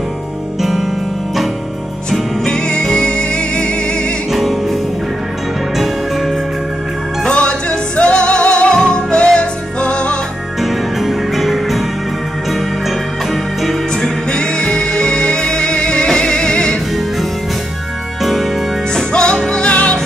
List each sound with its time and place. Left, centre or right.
0.6 s music: centre
2.4 s music: centre
4.3 s music: centre
7.2 s music: left
10.6 s music: centre
13.3 s music: centre
14.0 s music: centre
18.2 s music: centre
18.9 s music: centre
19.6 s music: left